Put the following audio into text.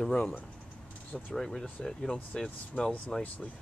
Aroma. Is that the right way to say it? You don't say it smells nicely.